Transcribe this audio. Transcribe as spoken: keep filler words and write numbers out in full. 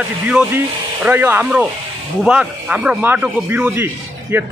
विरोधी र यो हाम्रो भूभाग, हाम्रो माटोको विरोधी। यो।